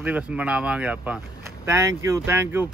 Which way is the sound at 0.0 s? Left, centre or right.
Centre.